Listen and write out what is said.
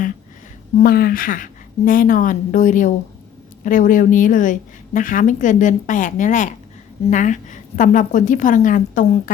มาค่ะ แน่นอนโดยเร็ว เร็วๆนี้เลยนะคะ ไม่เกินเดือน 8เนี่ยแหละนะสำหรับคนที่พลังงานตรงกัน